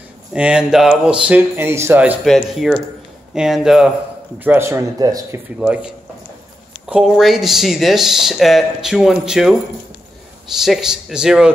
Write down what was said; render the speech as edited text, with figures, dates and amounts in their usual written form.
And will suit any size bed here, and dresser and a desk if you'd like. Call Ray to see this at 212-602.